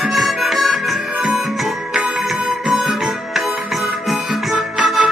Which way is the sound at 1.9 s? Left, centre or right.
Centre.